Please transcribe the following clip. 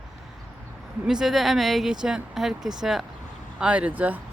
Müzede emeği geçen herkese ayrıca.